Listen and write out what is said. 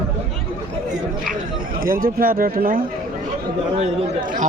ఏం చెప్పినారు రేటును?